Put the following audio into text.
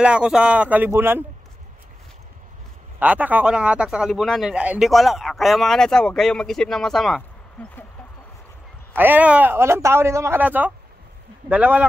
Ako sa Kalibunan. Hatak ako ng hatak sa Kalibunan. Hindi ko alam. Kaya mga nats, huwag kayong mag-isip ng masama. Ayan, oh, walang tao dito mga nats, oh. Dalawa lang.